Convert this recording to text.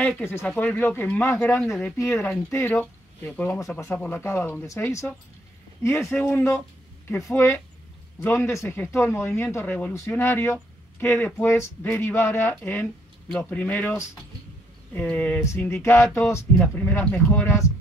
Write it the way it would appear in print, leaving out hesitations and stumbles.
Es que se sacó el bloque más grande de piedra entero, que después vamos a pasar por la cava donde se hizo, y el segundo, que fue donde se gestó el movimiento revolucionario, que después derivara en los primeros sindicatos y las primeras mejoras.